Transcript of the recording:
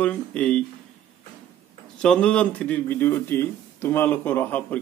কৰিম এই চন্দ্ৰযান 3ৰ ভিডিঅ'টি তোমালোকৰ অহা।